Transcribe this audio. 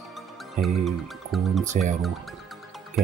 هيكون سعره.